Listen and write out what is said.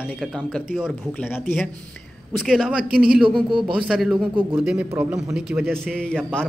का काम करती है और भूख लगाती है। उसके अलावा किन्हीं लोगों को, बहुत सारे लोगों को गुर्दे में प्रॉब्लम होने की वजह से या बार।